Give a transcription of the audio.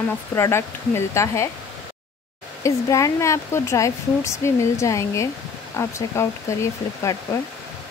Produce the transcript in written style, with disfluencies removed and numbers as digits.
Of product मिलता है। इस ब्रांड में आपको ड्राई फ्रूट्स भी मिल जाएंगे, आप चेकआउट करिए फ्लिपकार्ट पर।